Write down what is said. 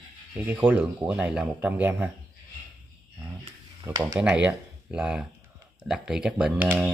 Cái khối lượng của cái này là 100 g ha. Đó. Rồi còn cái này á, là đặc trị các bệnh.